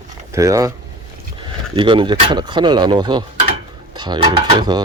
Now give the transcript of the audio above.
돼야 이거는 이제 칸을 나눠서 다 이렇게 해서.